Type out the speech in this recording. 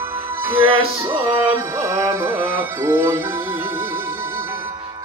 Και σαν Ανατολή.